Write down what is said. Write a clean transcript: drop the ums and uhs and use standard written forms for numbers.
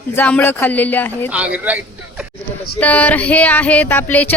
जांभळं खाल्लेले आहेत. तर हे आहेत आपले.